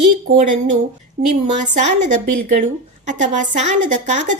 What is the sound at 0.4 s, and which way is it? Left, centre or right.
Speech, right.